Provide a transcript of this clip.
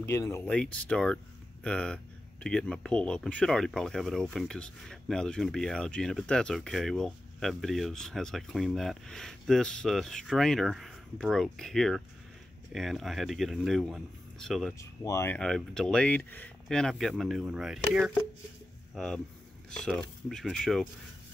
Getting a late start to get my pool open. Should already probably have it open because now there's going to be algae in it, but that's okay. We'll have videos as I clean that. This strainer broke here and I had to get a new one. So that's why I've delayed, and I've got my new one right here. So I'm just going to show.